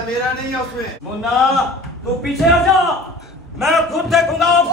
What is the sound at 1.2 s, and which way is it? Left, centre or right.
Speech, centre.